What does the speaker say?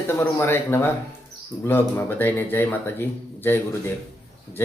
તમારું મારા એક નવા બ્લોગમાં બધાને જય માતાજી, જય ગુરુદેવ, જય.